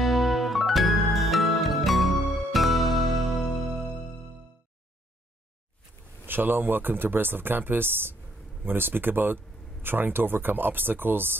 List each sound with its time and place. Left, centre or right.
0.0 s music: centre
6.2 s speech: right